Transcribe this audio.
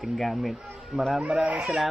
Gamit. Maraming maraming salamat.